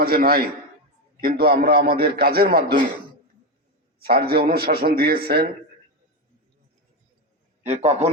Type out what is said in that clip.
মাঝে নাই, কিন্তু আমরা আমাদের কাজের মাধ্যমে স্যার যে অনুশাসন দিয়েছেন যে কখন।